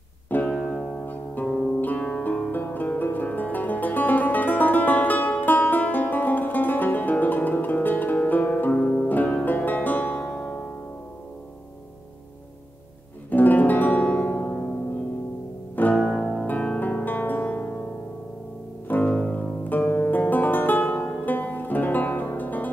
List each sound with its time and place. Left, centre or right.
0.3 s music: left
0.6 s music: centre
1.0 s music: left
9.1 s music: left
13.3 s music: left
15.7 s music: left
16.0 s music: centre
16.4 s music: left
18.9 s music: left